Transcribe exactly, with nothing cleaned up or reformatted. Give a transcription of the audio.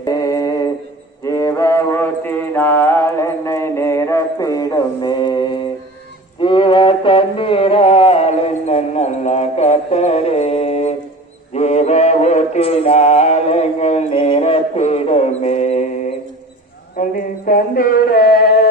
ஜீவ ஊற்றினால் என்னை நிரப்பிடுமே, ஜீவ தண்ணீரால் என்ன நல்ல கர்த்தரே, ஜீவ ஊற்றினால் எங்கள் நிரப்பிடுமே. தந்திட.